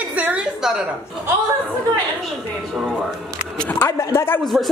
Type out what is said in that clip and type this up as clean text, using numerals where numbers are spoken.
Serious? No, no, no. Oh, that's the guy Emily dated. So do I. I met, that guy was